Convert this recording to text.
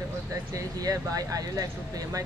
On the stage hereby I would like to pay my.